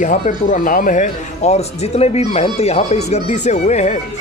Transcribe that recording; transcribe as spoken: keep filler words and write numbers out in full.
यहाँ पे पूरा नाम है और जितने भी महंत यहाँ पे इस गद्दी से हुए हैं।